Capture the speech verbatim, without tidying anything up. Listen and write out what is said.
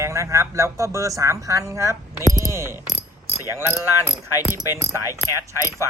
งนะครับ แล้วก็เบอร์ สามพัน ครับ นี่ เสียงลั่นๆ ใครที่เป็นสาย cast ชายฝั่ง